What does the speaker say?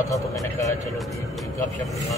था, तो मैंने कहा चलो जी कोई गपशप लगा।